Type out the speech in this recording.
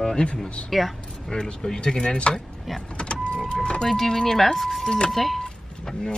Infamous. Yeah. All right, let's go. You taking that inside? Yeah. Okay. Wait, do we need masks? Does it say? No.